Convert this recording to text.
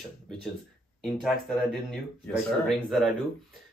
Which is Intacs that I did new, special rings that I do.